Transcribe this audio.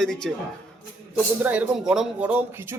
দিচ্ছে। তো বন্ধুরা, এরকম গরম গরম খিচুড়ি।